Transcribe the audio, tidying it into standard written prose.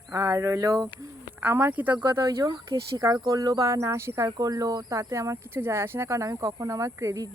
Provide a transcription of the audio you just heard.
আর রইলো আমার কৃতজ্ঞতা, ওই যে কে স্বীকার করলো বা না স্বীকার করলো তাতে আমার কিছু যায় আসে না, কারণ আমি কখনো আমার ক্রেডিট।